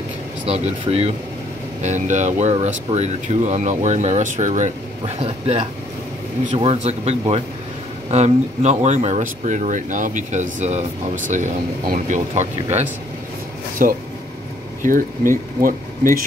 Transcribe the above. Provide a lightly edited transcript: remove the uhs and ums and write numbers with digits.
It's not good for you. And wear a respirator too. I'm not wearing my respirator right. Yeah, use your words like a big boy. I'm not wearing my respirator right now because obviously I want to be able to talk to you guys. So here, make sure.